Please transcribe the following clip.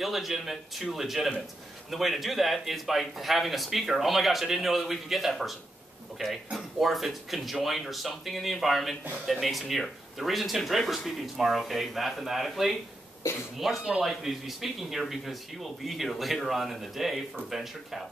Illegitimate to legitimate. And the way to do that is by having a speaker. Oh my gosh, I didn't know that we could get that person. Okay? Or if it's conjoined or something in the environment that makes him near. The reason Tim Draper's speaking tomorrow, okay, mathematically, he's much more likely to be speaking here because he will be here later on in the day for venture capital.